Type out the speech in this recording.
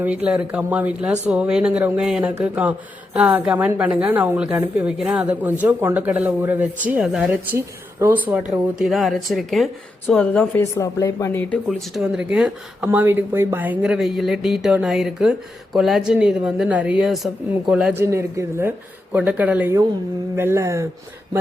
வீட்டில் இருக்குது, அம்மா வீட்டில். ஸோ வேணுங்கிறவங்க எனக்கு கமெண்ட் பண்ணுங்கள், நான் உங்களுக்கு அனுப்பி வைக்கிறேன். அதை கொஞ்சம் கொண்டக்கடலை ஊற வச்சு அதை அரைச்சி ரோஸ் வாட்டர் ஊற்றி தான் அரைச்சிருக்கேன். ஸோ அதை தான் ஃபேஸில் அப்ளை பண்ணிவிட்டு குளிச்சுட்டு வந்திருக்கேன். அம்மா வீட்டுக்கு போய் பயங்கர வெயில், டீ டர்ன் ஆகிருக்கு. கொலாஜின் இது வந்து நிறைய கொலாஜின் இருக்குது இதில். கொண்டக்கடலையும் வெள்ளை.